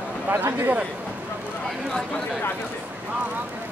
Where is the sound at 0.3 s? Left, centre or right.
Right.